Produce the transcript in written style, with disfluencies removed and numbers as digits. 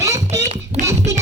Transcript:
व्यासपीठ.